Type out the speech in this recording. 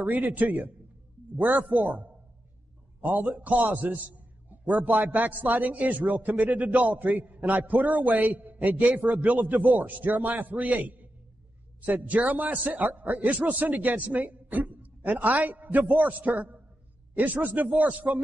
Read it to you. Wherefore, all the causes whereby backsliding Israel committed adultery, and I put her away and gave her a bill of divorce. Jeremiah 3:8. Said, Jeremiah, Israel sinned against me, and I divorced her. Israel's divorced from